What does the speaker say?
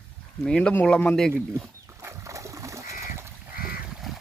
വീണ്ടും മുള്ളൻപന്നിയെ കിട്ടി.